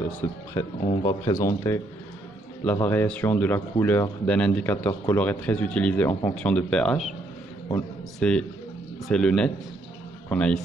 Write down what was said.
On va présenter la variation de la couleur d'un indicateur coloré très utilisé en fonction de pH. C'est le net qu'on a ici.